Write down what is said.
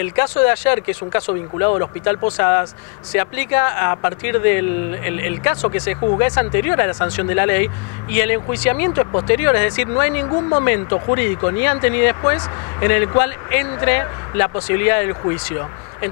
El caso de ayer, que es un caso vinculado al Hospital Posadas, se aplica a partir del el caso que se juzga es anterior a la sanción de la ley y el enjuiciamiento es posterior, es decir, no hay ningún momento jurídico, ni antes ni después, en el cual entre la posibilidad del juicio.